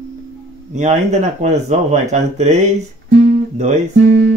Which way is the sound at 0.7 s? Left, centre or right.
Right.